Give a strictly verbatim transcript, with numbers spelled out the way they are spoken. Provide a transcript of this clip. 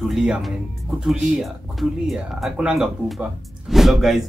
Kutulia man, kutulia, kutulia, hakunanga pupa. Hello guys.